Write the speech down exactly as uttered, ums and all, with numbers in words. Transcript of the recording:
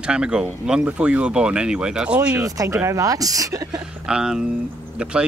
Time ago, long before you were born anyway, that's for sure. Oh, Thank you very much. And the place.